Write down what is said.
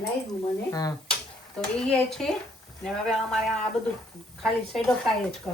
લાગ્યું મને. તો એ છે ને હવે અમારે આ બધું ખાલી શેડો ફ્રાય જ.